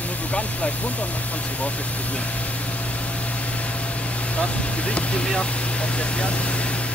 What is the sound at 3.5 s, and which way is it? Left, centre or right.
Vehicle, left.